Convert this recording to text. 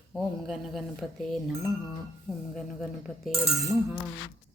ओम गणगणपते नमः. ओम गणगणपते नमः.